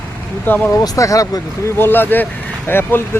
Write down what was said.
তুমি তো আমার অবস্থা খারাপ করে দিলে। তুমি বললা যে অ্যাপল।